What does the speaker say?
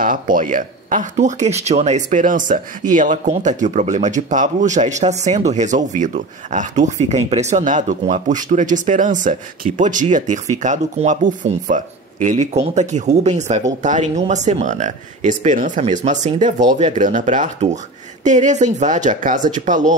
Apoia. Arthur questiona a Esperança e ela conta que o problema de Pablo já está sendo resolvido. Arthur fica impressionado com a postura de Esperança, que podia ter ficado com a bufunfa. Ele conta que Rubens vai voltar em uma semana. Esperança, mesmo assim, devolve a grana para Arthur. Teresa invade a casa de Paloma.